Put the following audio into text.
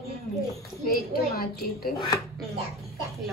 Wait മാറ്റിയിട്ട്.